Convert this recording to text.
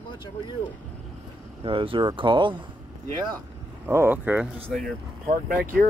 Much. How about you? Is there a call? Yeah. Oh, okay. Just that you're parked back here.